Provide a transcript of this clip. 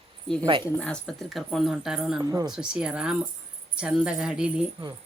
ಈಗ ಆಕಿನ ಆಸ್ಪತ್ರೆ ಕರ್ಕೊಂಡು ಹೊಂಟಾರೋ. ನನ್ನ ಸೊಸಿ ಆರಾಮ್ ಚಂದಾಗ ಹಡೀಲಿ.